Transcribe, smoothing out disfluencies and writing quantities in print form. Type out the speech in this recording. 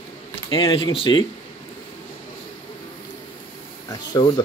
And as you can see, I sewed the